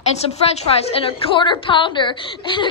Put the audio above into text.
And some french fries and a quarter pounder and a